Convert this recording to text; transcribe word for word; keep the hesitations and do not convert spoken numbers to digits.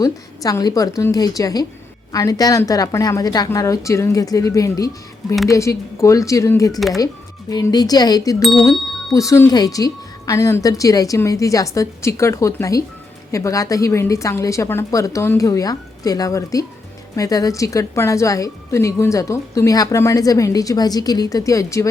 चांगली परतून घ्यायची आहे आणि त्यानंतर आपण ह्यामध्ये टाकणार आहोत चिरून घेतलेली भेंडी. भेंडी अशी गोल चिरून घेतली आहे. भेंडी जी आहे ती धुवून पुसून घ्यायची आणि नंतर चिरायची, म्हणजे ती जास्त चिकट होत नाही. हे बघा, आता ही भेंडी चांगली अशी आपण परतवून घेऊया तेलावरती, म्हणजे त्याचा चिकटपणा जो आहे तो निघून जातो. तुम्ही ह्याप्रमाणे जर भेंडीची भाजी केली तर ती अजिबात.